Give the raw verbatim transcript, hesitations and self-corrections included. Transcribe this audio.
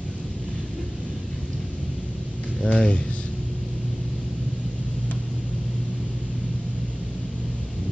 Guys.